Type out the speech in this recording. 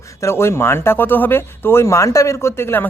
তাহলে ওই মানটা কত হবে? তো ওই মানটা বের করতে গেলে আমাকে